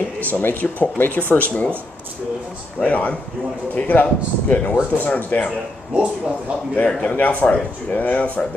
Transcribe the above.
So make your first move. Right on. Take it up. Good. Now work those arms down. Most people have to help you. There. Get them down farther. Get them down farther.